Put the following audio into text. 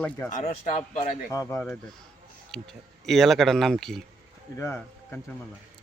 আরো স্টাফ বাড়াই দেখ। হ্যাঁ, বাড়াই দেখ। আচ্ছা, এই এলাকাটার নাম কি? এটা কাঞ্চনমালা।